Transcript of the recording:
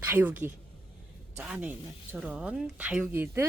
다육이, 저 안에 있는 저런 다육이들.